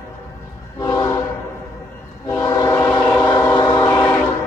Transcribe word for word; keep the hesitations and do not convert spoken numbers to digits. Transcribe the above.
(no speech)